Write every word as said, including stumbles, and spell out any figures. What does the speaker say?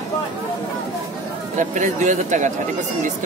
এটা প্রাইস দুই হাজার টাকা, thirty percent discount.